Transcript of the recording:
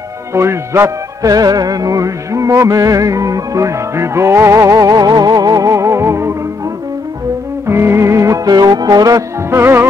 Pois até nos momentos de dor, o teu coração.